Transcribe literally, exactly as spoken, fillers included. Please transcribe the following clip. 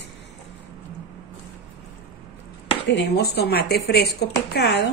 Tenemos tomate fresco picado.